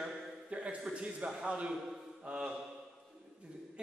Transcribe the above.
Their expertise about how to